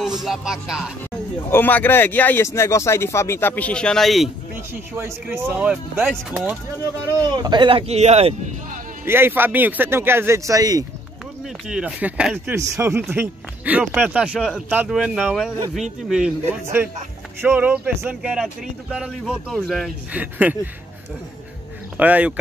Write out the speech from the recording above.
De lá pra cá. Ô Magreg, e aí esse negócio aí de Fabinho tá pichinchando aí? Pichinchou a inscrição, é 10 conto. Olha ele aqui, olha. E aí, Fabinho, o que você tem que dizer disso aí? Tudo mentira. A inscrição não tem. Meu pé tá doendo não, é 20 mesmo. Você chorou pensando que era 30, o cara ali voltou os 10. Olha aí o